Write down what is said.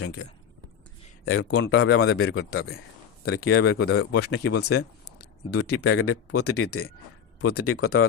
সংখ্যা। এখন কোনটা হবে আমাদের বের করতে হবে। তাহলে কীভাবে বের করতে হবে? প্রশ্নে কী বলছে? দুটি প্যাকেটের প্রতিটিতে প্রতিটি কত?